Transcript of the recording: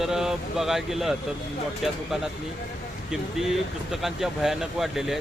जर बघायला गेलं तर मोठ्या दुकानातनी किमती पुस्तकांच्या भयानक वाढलेल्या आहेत.